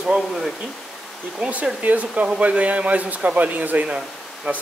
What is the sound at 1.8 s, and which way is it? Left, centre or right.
A man's voice, right.